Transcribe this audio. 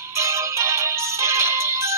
(no speech)